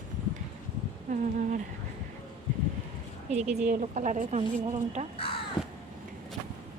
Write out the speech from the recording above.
আর এদিকে যে ইয়েলো কালারের কাঞ্জিভরমটা।